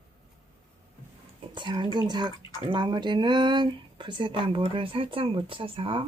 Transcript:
자, 완전 마무리는 붓에다 물을 살짝 묻혀서.